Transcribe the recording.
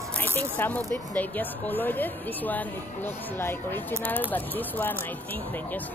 I think some of it they just colored it. This one, it looks like original, but this one, I think they just